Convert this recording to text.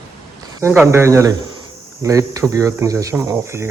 ഞാൻ കണ്ടു കഴിഞ്ഞാലേ ലൈറ്റ് ഉപയോഗത്തിന് ശേഷം ഓഫ് ചെയ്യുക.